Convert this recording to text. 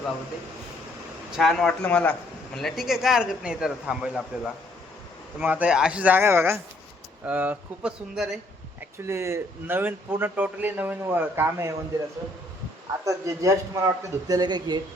बाबा ते छान वाटलं मला. म्हणलं ठीक आहे, काय हरकत नाही तर थांबायला आपल्याला. तर मग आता अशी जागा आहे बघा, खूपच सुंदर आहे. ॲक्च्युली नवीन, पूर्ण टोटली नवीन काम आहे मंदिराचं. आता जे जस्ट मला वाटतं धुतलेलं काय गेट.